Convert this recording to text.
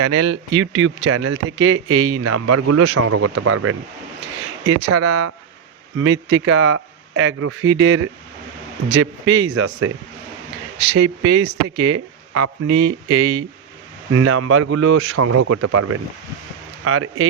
YouTube channel থেকে এই নাম্বারগুলো সংগ্রহ করতে পারবেন। এছাড়া মৃত্তিকা অ্যাগ্রোফিডের যে পেজ আছে, সেই পেজ থেকে আপনি এই নাম্বারগুলো সংগ্রহ করতে পারবেন। আর এই